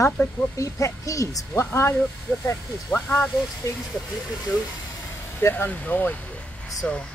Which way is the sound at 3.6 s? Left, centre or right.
Left.